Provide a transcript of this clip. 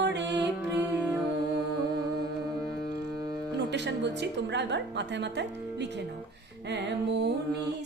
প্রিয়। নোটেশন বলছি, তোমরা এবার মাথায় মাথায় লিখে নাও। এমনই।